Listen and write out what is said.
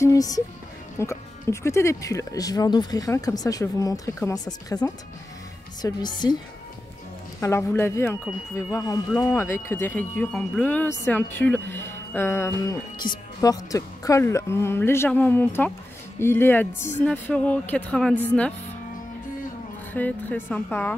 Ici. Donc du côté des pulls, je vais en ouvrir un, comme ça je vais vous montrer comment ça se présente. Celui-ci, alors vous l'avez, hein, comme vous pouvez voir, en blanc avec des rayures en bleu. C'est un pull qui se porte col légèrement montant. Il est à 19,99 €. Très très sympa.